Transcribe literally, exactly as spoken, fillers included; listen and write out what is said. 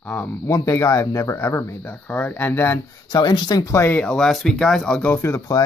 Um, one big eye, I've never, ever made that card. And then, so interesting play last week, guys. I'll go through the play.